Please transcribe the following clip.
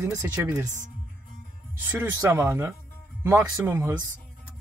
Seçebiliriz. Sürüş zamanı, maksimum hız.